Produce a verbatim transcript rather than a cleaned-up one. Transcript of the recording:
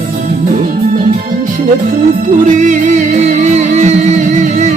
영원한 당신의 등불이.